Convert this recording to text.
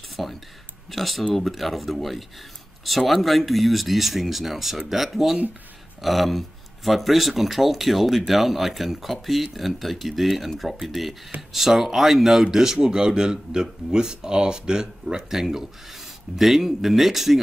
Fine. Just a little bit out of the way. So I'm going to use these things now. So that one, if I press the control key, hold it down, I can copy it and take it there and drop it there. So I know this will go the width of the rectangle. Then the next thing